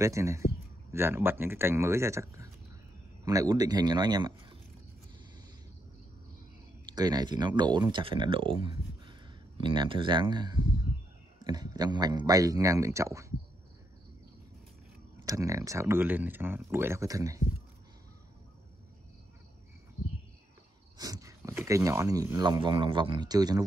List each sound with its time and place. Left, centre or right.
0.0 s speech: centre
7.0 s speech: centre
15.2 s speech: centre
21.0 s speech: centre